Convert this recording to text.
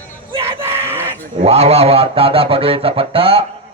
वा वा वा, दादा पडोळेचा पट्टा.